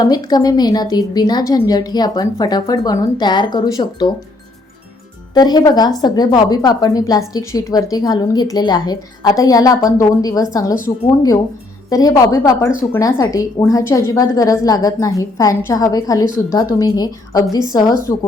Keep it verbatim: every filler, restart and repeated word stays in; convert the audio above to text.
कमीत कमी मेहनतीत बिना झंझट हे आपण फटाफट बनवून तयार करू शकतो. तर हे बघा, सगळे बॉबी पापड मी प्लास्टिक शीटवरती घालून घेतलेले आहेत. आता याला आपण दोन दिवस चांगलं सुकवून घेऊ. तर हे बॉबी पापड सुकण्यासाठी उन्हाची अजिबात गरज लागत नाही. फॅनच्या हवेखाली सुद्धा तुम्ही हे अगदी सहज सुकवून.